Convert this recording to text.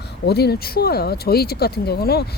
어디는 추워요. 저희 집 같은 경우는.